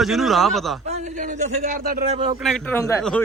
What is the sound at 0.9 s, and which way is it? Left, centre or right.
A man's voice, right.